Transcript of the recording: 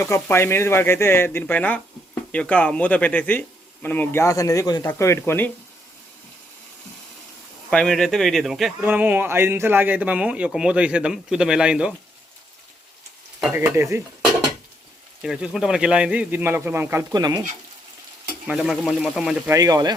ఒక 5 మినిట్స్ వరకు అయితే దీనిపైన ఈ యొక్క మూత పెట్టేసి మనము గ్యాస్ అనేది కొంచెం తక్కువ పెట్టుకొని 5 మినిట్స్ అయితే వెయిట్ చేద్దాం. ఓకే, ఇప్పుడు మనము 5 నిమిషాలు ఆగి అయితే మనము ఈ యొక్క మూత తీసేద్దాం. చూద్దాం ఎలా అయిందో. పక్కకి పెట్టేసి ఇక్కడ చూసుకుంటే మనకి ఎలా అయింది. దీన్ని మళ్ళీ ఒకసారి మనం కలుపుకున్నాము. మళ్ళీ మనకు మంచి మొత్తం మంచి ఫ్రై కావాలి.